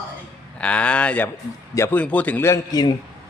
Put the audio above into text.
อย่าเพิ่งพูดถึงเรื่องกิน